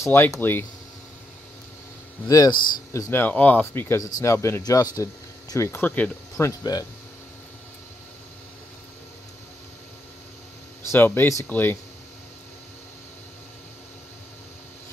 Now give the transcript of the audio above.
Likely this is now off because it's now been adjusted to a crooked print bed. So basically,